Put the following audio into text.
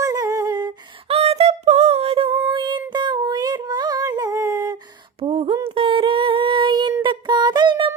அது போதும் இந்த உயிர் வாழ. போகும் வர இந்த காதல்.